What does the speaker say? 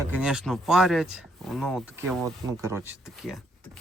Звісно, парять, воно таке от, ну, коротше, таке.